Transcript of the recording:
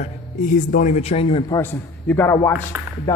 He don't even train you in person. You gotta watch.